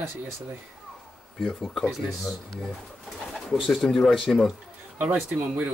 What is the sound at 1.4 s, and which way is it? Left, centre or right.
Speech, centre.